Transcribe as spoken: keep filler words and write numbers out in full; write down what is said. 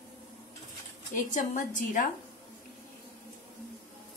एक चम्मच जीरा।